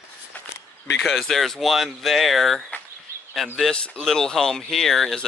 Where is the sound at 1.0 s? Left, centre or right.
Centre.